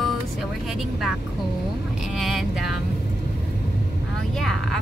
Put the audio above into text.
So we're heading back home and yeah,